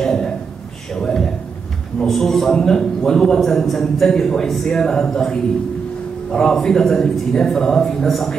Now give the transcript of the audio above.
الشوارع نصوصا ولغة تمتدح عصيانها الداخلي، رافضة ائتلافها في نسق.